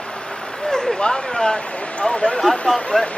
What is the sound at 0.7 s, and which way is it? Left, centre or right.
Speech, centre.